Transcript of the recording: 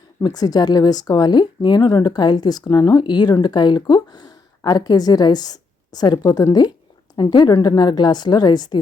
Mixie జార్లో వేసుకోవాలి. నేను 2 కాయలు తీసుకున్నాను. ఈ 2 కాయలకు అర కేజీ రైస్ సరిపోతుంది. అంటే 2.5 గ్లాసుల రైస్.